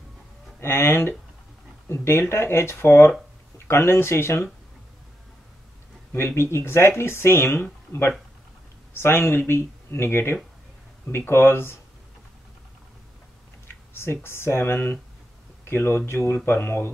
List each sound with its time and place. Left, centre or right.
0.6 s speech: left
6.1 s speech: left
8.9 s speech: left
13.9 s speech: left